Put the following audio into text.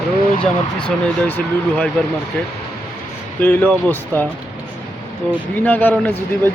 ওই যে আমার পিছনে এটা হচ্ছে লুলু হাইপার মার্কেট। তো এই হলো অবস্থা। তো বিনা কারণে যদি ভাই।